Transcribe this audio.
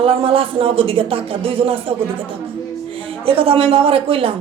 আল্লাহর মালা আছে না, ওদিকে তাকা, দুইজন আছে ওদিকে তাকা। এ কথা আমি বাবারে কইলাম।